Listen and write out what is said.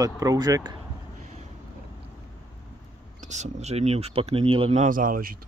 LED proužek. To samozřejmě už pak není levná záležitost.